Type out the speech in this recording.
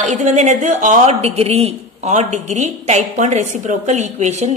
இது வந்து என்னது? Odd degree type 1 reciprocal equation.